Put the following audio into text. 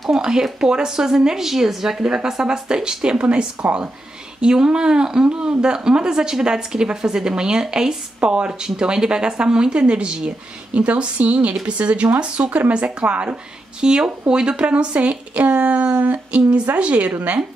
Repor as suas energias, já que ele vai passar bastante tempo na escola. E uma das atividades que ele vai fazer de manhã é esporte, então ele vai gastar muita energia. Então sim, ele precisa de um açúcar, mas é claro que eu cuido pra não ser em exagero, né?